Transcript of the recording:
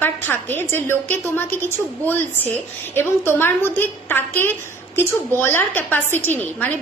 থাকে যে লোকে তোমাকে কিছু বলছে এবং তোমার মধ্যে তাকে কিছু বলার ক্যাপাসিটি নেই, মানে।